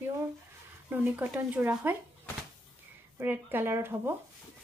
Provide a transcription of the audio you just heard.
পিয়'ৰ নুনি কটন যোৰা হয়, ৰেড কালাৰত হ'ব।